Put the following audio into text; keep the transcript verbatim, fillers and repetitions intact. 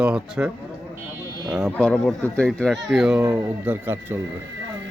হচ্ছে। পরবর্তীতে এই ট্রাকটিও উদ্ধার কাজ চলবে।